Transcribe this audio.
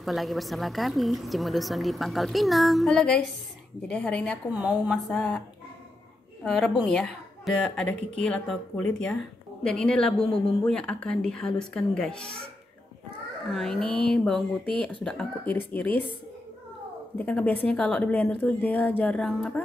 Jumpa lagi bersama kami, Jemu Dusun di Pangkal Pinang. Halo guys, jadi hari ini aku mau masak rebung ya. Ada kikil atau kulit ya. Dan ini adalah bumbu-bumbu yang akan dihaluskan guys. Nah, ini bawang putih sudah aku iris-iris. Jadi kan biasanya kalau di blender tuh dia jarang apa?